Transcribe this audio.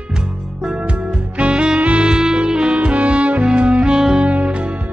(no speech)